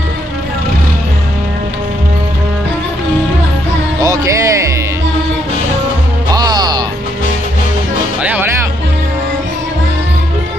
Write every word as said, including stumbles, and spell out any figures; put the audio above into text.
โอเค พอ พอแล้วพอแล้ว